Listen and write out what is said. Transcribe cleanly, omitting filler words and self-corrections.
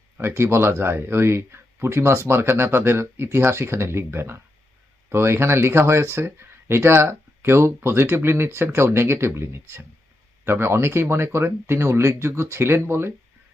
কি বলা যায়, ওই পুঁটি মাছ মার্কা নেতাদের ইতিহাস এখানে লিখবে না। তো এখানে লেখা হয়েছে, এটা কেউ পজিটিভলি নিচ্ছেন, কেউ নেগেটিভলি নিচ্ছেন। তবে অনেকেই মনে করেন তিনি উল্লেখযোগ্য ছিলেন বলে।